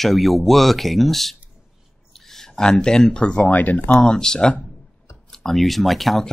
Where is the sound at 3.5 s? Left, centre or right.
Left.